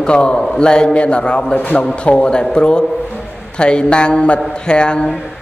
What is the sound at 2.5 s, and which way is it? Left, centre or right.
A man's voice, centre.